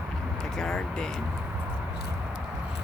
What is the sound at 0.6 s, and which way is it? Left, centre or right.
Speech, centre.